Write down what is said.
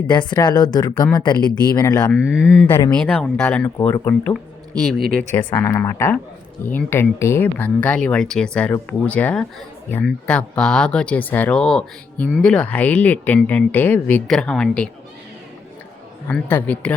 దసరాలో దుర్గమ్మ తల్లి దీవెనలు అందరి మీద ఉండాలని కోరుకుంటూ ఈ వీడియో చేశానన్నమాట. ఏంటంటే బంగాలీ వాళ్ళు చేశారు పూజ, ఎంత బాగా చేశారో. ఇందులో హైలైట్ ఏంటంటే విగ్రహం అండి. అంత విగ్రహం.